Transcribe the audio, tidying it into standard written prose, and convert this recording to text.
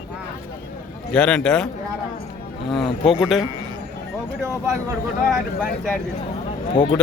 Guarantee? పోకుంటే? ఒకటి ఉపాధి కొడుకుంటా, అటు బండి చార్జ్. పోకుంటే.